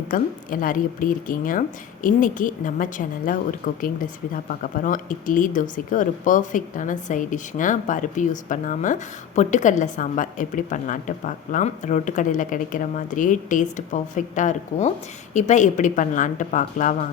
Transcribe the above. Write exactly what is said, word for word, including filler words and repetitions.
வணக்கம், எல்லோரும் எப்படி இருக்கீங்க? இன்றைக்கி நம்ம சேனலில் ஒரு குக்கிங் ரெசிபி தான் பார்க்க போகிறோம். இட்லி தோசைக்கு ஒரு பர்ஃபெக்டான சைட் டிஷ்ங்க. பருப்பு யூஸ் பண்ணாமல் பொட்டுக்கடலை சாம்பார் எப்படி பண்ணலான்ட்டு பார்க்கலாம். ரோட்டு கடையில் கிடைக்கிற மாதிரியே டேஸ்ட் பர்ஃபெக்டாக இருக்கும். இப்போ எப்படி பண்ணலான்ட்டு பார்க்கலாம் வாங்க.